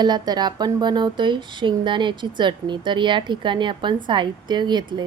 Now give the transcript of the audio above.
चला तर आपण बनवतोय शेंगदाण्याची चटणी. तर या ठिकाणी आपण साहित्य घेतले.